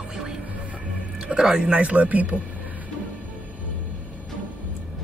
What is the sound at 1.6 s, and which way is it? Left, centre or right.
Speech, right.